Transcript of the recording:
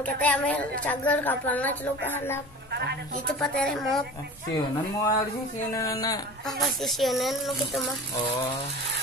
Kita ameh cager kapalna celuk ka handap. Gitu patereh maot. Oh, sieunan moal sih sieunana. Ah, pasti sieuneun nu kitu mah. Oh.